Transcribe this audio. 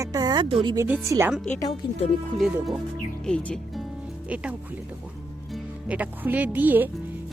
একটা দড়ি বেঁধেছিলাম, এটাও কিন্তু আমি খুলে দেবো। এই যে এটাও খুলে দেবো। এটা খুলে দিয়ে।